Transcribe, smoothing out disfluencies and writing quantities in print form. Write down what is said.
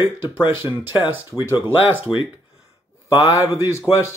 Great Depression test we took last week. 5 of these questions.